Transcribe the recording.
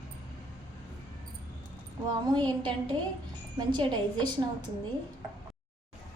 వాము ఏంటంటే మంచిగా డైజెషన్ అవుతుంది.